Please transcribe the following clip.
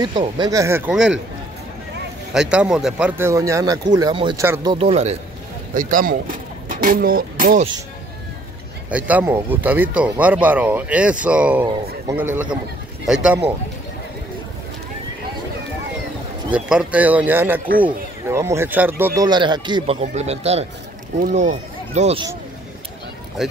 Venga con él. Ahí estamos, de parte de doña Ana Q, le vamos a echar $2. Ahí estamos. 1, 2. Ahí estamos, Gustavito, bárbaro, eso. Póngale la cámara. Ahí estamos. De parte de doña Ana Q, le vamos a echar $2 aquí para complementar. 1, 2. Ahí.